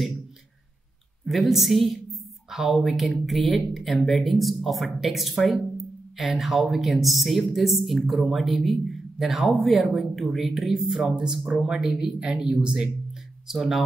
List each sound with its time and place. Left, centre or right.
1.2 s a man's voice: centre
13.5 s a man's voice: centre